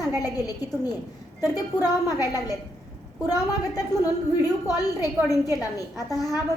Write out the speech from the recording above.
सांगायला गेले की तुम्ही, तर ते पुरावा मागायला लागलेत. पुरावा मागतात म्हणून video call recording केला मी. आता हा.